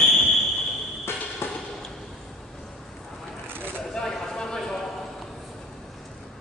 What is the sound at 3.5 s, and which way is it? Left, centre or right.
Vehicle, right.